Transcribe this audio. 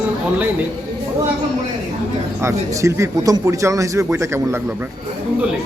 অনলাইনে। আর শিল্পীর প্রথম পরিচালনা হিসেবে বইটা কেমন লাগলো আপনার? সুন্দর লেগেছে।